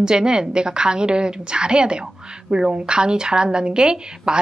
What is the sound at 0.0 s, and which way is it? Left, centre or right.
Speech, right.